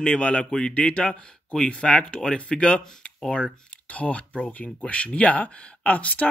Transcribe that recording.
वाला कोई डेटा, कोई फैक्ट और ए फिगर और thought provoking question, या आप स्टार्ट।